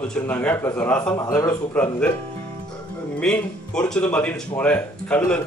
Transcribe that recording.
வச்சுருந்தாங்க. ப்ளஸ் ரசம் அதை விட சூப்பராக இருந்தது. மீன் பொரிச்சதும் பார்த்தீங்கன்னு வச்சுக்கோங்களேன், கல்லில்.